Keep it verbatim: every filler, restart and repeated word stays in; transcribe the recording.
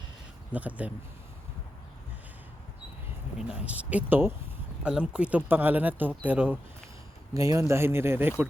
Look at them. Very nice. Ito, alam ko itong pangalan na to, pero ngayon dahil nire-record.